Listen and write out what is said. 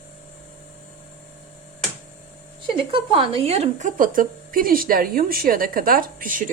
Şimdi kapağını yarım kapatıp pirinçler yumuşayana kadar pişiriyorum.